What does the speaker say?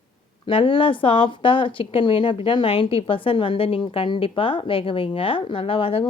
நல்லா சாஃப்டாக சிக்கன் வேணும் அப்படின்னா 90% வந்து நீங்கள் கண்டிப்பாக வேக வைங்க. நல்லா வதங்கும்.